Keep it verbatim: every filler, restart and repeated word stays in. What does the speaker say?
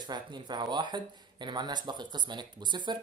فيها اثنين فيها واحد، يعني ما عندناش باقي قسمة نكتبه صفر.